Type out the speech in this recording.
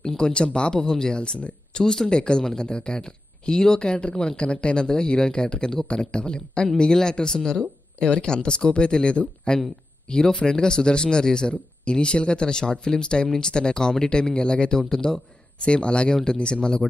ఇంకొంచెం బాగా పర్ఫామ్ చేయాల్సిందే. చూస్తుంటే ఎక్కదు మనకు అంతగా క్యారెక్టర్. హీరో క్యారెక్టర్కి మనం కనెక్ట్ అయినంతగా హీరోయిన్ క్యారెక్టర్కి ఎందుకు కనెక్ట్ అవ్వలేం. అండ్ మిగిలిన యాక్టర్స్ ఉన్నారు, ఎవరికి అంత స్కోప్ అయితే లేదు. అండ్ హీరో ఫ్రెండ్గా సుదర్శన్ గారు చేశారు. ఇనీషియల్గా తన short films time నుంచి తన కామెడీ టైమింగ్ ఎలాగైతే ఉంటుందో సేమ్ అలాగే ఉంటుంది ఈ సినిమాలో కూడా.